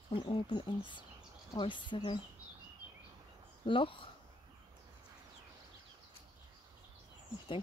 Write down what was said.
Von oben ins äußere Loch. Ich denke,